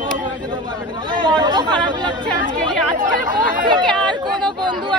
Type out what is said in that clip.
বড্ড খারাপ লাগছে আজকে, যে আজকের পর থেকে আর কোনো বন্ধু।